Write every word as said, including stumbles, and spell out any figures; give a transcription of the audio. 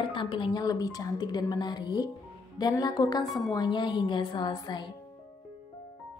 Tampilannya lebih cantik dan menarik, dan lakukan semuanya hingga selesai.